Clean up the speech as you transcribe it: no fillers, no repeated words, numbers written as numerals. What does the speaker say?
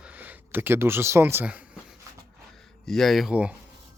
Таке дуже сонце. Я його.